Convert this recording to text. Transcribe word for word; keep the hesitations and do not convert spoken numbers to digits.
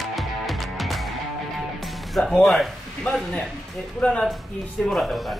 さあ、怖い。まずね、え、占いしてもらったことあり